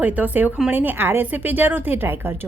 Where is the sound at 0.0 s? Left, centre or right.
Right.